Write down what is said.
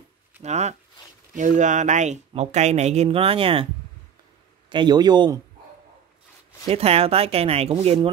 Đó, như đây một cây này zin của nó nha, cây dũa vuông. Tiếp theo tới cây này cũng zin của.